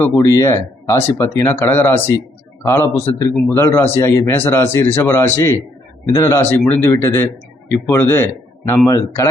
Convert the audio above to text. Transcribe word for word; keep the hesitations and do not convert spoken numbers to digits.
கூடிய ராசி பார்த்தீங்கன்னா கடகராசி. காலபுருஷத்திற்கு முதல் ராசியாகிய மேசராசி, ரிஷபராசி, மிதுன ராசி முடிந்துவிட்டது. இப்பொழுது நம்ம கடக.